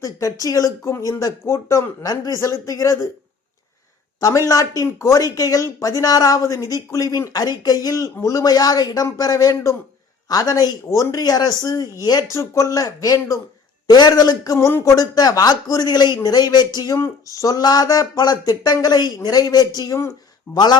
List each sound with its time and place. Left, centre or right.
0.0 s speech: left
4.2 s speech: left
13.8 s a man's voice: left
20.0 s speech: left